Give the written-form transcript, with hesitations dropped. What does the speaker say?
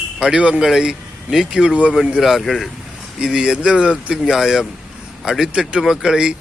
படிவங்களை நீக்கிவிடுவோம் என்கிறார்கள். இது எந்த விதத்தில் நியாயம்? அடித்தட்டு மக்களை